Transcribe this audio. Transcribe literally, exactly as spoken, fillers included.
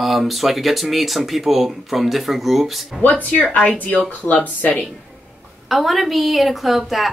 Um, so I could get to meet some people from different groups. What's your ideal club setting? I want to be in a club that